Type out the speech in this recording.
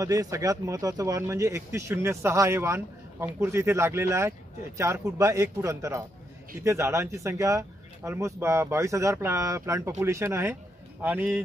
मध्ये सगळ्यात महत्त्वाचं वाण म्हणजे 3106 हे वाण अंकुरचं इथे लागलेलं आहे, 4 फूट बाय 1 फूट अंतरावर. इथे झाडांची संख्या almost 22,000 plant population आहे आणि.